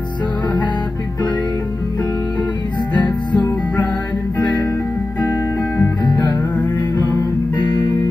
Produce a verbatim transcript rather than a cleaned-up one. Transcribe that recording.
It's a happy place that's so bright and fair, and I long to be.